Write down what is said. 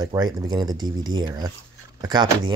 Like right in the beginning of the DVD era. A copy of the